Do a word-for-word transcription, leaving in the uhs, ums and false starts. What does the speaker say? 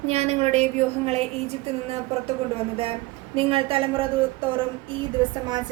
ഞാൻ നിങ്ങളുടെ വ്യൂഹങ്ങളെ ഈജിപ്തിൽ നിന്ന് പുറത്തു കൊണ്ടുവന്നത്. നിങ്ങൾ തലമുറ തോറും ഈ ദിവസം.